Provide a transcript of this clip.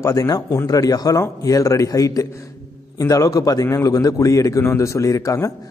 பார்த்தீங்கன்னா 1.5 அடி அகலம், 7.5 அடி ஹைட்டு, இந்த அளவுக்கு பார்த்தீங்கன்னா உங்களுக்கு வந்து குழி எடுக்கணும்னு வந்து சொல்லியிருக்காங்க.